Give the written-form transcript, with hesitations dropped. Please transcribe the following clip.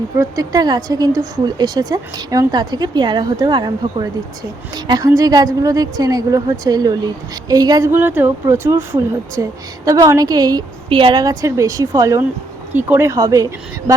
প্রত্যেকটা গাছে কিন্তু ফুল এসেছে এবং তা থেকে পেয়ারা হতেও আরম্ভ করে দিচ্ছে। এখন যে গাছগুলো দেখছেন এগুলো হচ্ছে ললিত। এই গাছগুলোতেও প্রচুর ফুল হচ্ছে। তবে অনেকেই পেয়ারা গাছের বেশি ফলন কি করে হবে বা